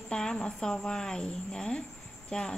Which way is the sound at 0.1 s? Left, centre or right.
Centre.